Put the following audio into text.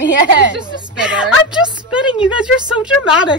Yet. She's just a spitter. I'm just spitting. You guys are so dramatic.